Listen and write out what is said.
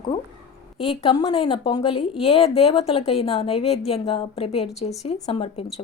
ఈ కమ్మనైన పొంగలి ఏ దేవతలకైనా నైవేద్యంగా ప్రిపేర్ చేసి సమర్పించవచ్చు.